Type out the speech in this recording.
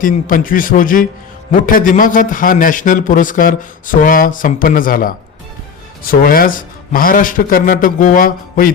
3/25 रोजी मोठ्या दिमाखात हा नॅशनल पुरस्कार सोहळा संपन्न झाला. सोहळ्यास महाराष्ट्र, कर्नाटक, गोवा व